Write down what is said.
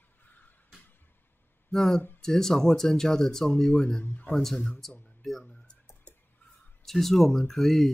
那减少或增加的重力位能换成何种能量呢？其实我们可以。